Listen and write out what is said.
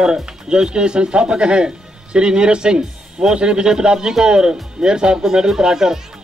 और जो इसके संस्थापक हैं श्री नीरज सिंह, वो श्री विजय प्रताप जी को और मेयर साहब को मेडल पढ़ाकर।